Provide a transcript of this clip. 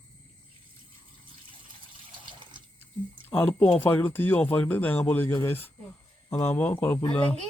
അടുപ്പ് ഓഫാക്കിയിട്ട് തീ ഓഫാക്കിയിട്ട് തേങ്ങാപ്പാൽ ഒഴിക്കുക ഗൈസ്. അതാകുമ്പോൾ കുഴപ്പമില്ല. അല്ലെങ്കിൽ.